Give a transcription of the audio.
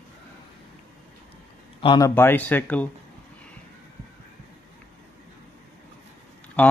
On a bicycle.